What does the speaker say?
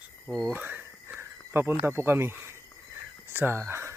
So, papunta po kami sa